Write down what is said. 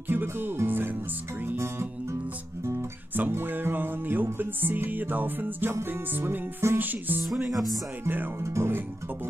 Cubicles and screens. Somewhere on the open sea, a dolphin's jumping, swimming free. She's swimming upside down, blowing bubbles.